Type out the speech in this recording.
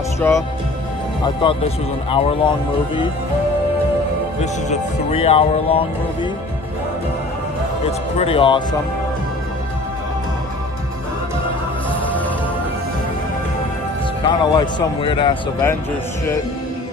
Astra. I thought this was an hour-long movie. This is a 3-hour-long movie. It's pretty awesome. It's kind of like some weird-ass Avengers shit.